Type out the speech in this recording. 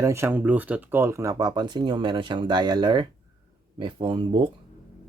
Meron siyang Bluetooth call. Kung napapansin nyo, meron siyang dialer, may phone book.